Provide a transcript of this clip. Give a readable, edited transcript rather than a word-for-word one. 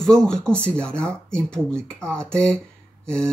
Vão reconciliar em público. Há até